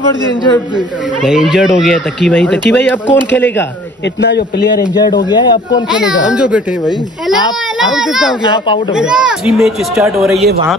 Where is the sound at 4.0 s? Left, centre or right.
Left.